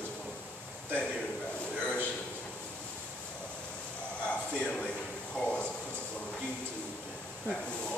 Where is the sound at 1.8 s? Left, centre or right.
Left.